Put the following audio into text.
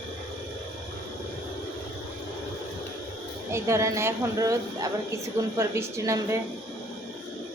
এই ধরেন এখন রোদ, আবার কিছুক্ষণ পর বৃষ্টি নামবে।